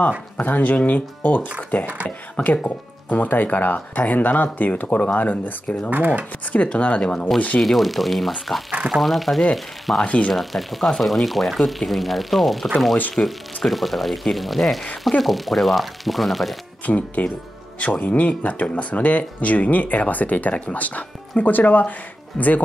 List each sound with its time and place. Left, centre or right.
0.4 s speech: left
5.1 s speech: left
5.9 s speech: right
6.5 s speech: left
7.6 s speech: centre
10.0 s speech: left
10.3 s speech: centre
16.8 s speech: left
22.3 s speech: centre